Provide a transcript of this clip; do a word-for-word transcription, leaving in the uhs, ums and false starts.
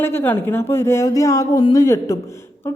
കാണിക്കണം. അപ്പോൾ രേവതി ആകെ ഒന്ന് ഞെട്ടും.